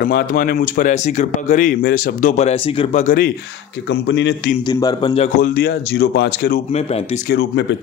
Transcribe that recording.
परमात्मा ने मुझ पर ऐसी कृपा करी, मेरे शब्दों पर ऐसी कृपा करी कि कंपनी ने 3-3 बार पंजा खोल दिया, 05 के रूप में, 35 के रूप में,